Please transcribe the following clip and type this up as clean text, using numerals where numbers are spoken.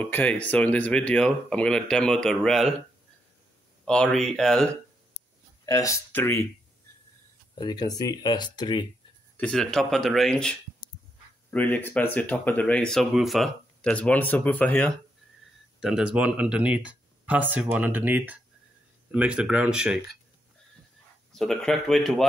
Okay, so in this video, I'm going to demo the REL S3. As you can see, S3. This is the top of the range, really expensive top of the range subwoofer. There's one subwoofer here, then there's one underneath, passive one underneath. It makes the ground shake. So the correct way to